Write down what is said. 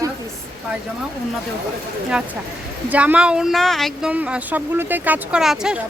পায়জামা ওড়নাতেও কাজ। আচ্ছা, জামা ওড়না একদম সবগুলোতে কাজ করা আছে।